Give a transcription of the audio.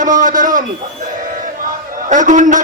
মাতরম। গুন্ডা।